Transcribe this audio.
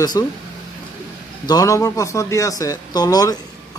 আছোঁ। 10 নম্বৰ প্ৰশ্নত দিয়া আছে, তলৰ।